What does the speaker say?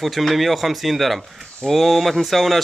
850 درهم. وما تنساوناش.